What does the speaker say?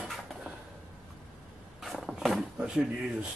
I should use a